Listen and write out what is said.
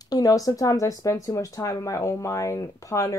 Sometimes I spend too much time in my own mind pondering.